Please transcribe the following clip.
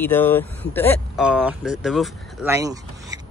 Either that or the roof lining.